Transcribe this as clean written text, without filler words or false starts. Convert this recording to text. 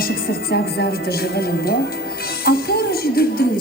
Наших серцях завжди живе любов, а поруч йдуть друзі.